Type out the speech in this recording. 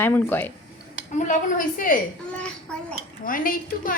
মাইমুন কয়। আমার লবণ হয়েছে? হয় না একটু।